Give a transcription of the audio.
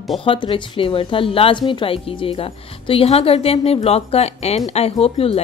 बहुत rich flavour था, लाजमी ट्राई कीजिएगा। तो यहाँ करते हैं अपने व्लॉग का and. I hope you like.